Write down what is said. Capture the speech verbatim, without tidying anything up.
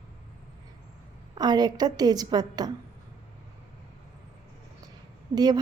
আর একটা তেজপাতা দিয়ে।